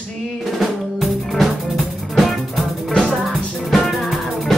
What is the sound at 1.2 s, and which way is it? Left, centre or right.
Music, centre.